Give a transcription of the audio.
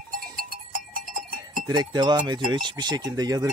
Direkt devam ediyor. Hiçbir şekilde.